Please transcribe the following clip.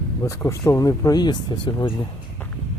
Безкоштовний проїзд я сьогодні.